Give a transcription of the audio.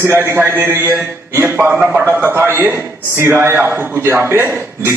सिराएं दिखाई दे रही है, ये पर्णपटल तथा ये सिराएं आपको कुछ यहाँ पे।